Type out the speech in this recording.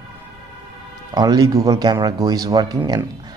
Only Google Camera Go is working, and